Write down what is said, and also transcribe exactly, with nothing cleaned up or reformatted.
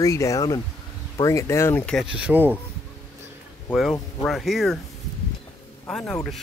Tree down and bring it down and catch a swarm. Well, right here, I noticed.